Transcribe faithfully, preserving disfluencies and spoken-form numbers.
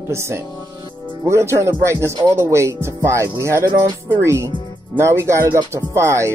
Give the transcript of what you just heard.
Percent. We're gonna turn the brightness all the way to five. We had it on three. Now we got it up to five.